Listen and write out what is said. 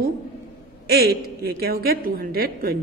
8, ये क्या हो गया 220।